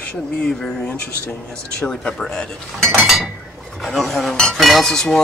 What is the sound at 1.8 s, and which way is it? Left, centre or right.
Speech, centre.